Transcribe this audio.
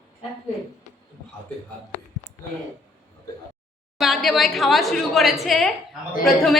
Birthday boy খাওয়া শুরু করেছে। প্রথমে।